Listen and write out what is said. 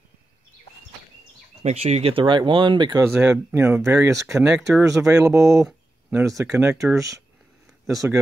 Make sure you get the right one because they have, you know, various connectors available. Notice the connectors. This will go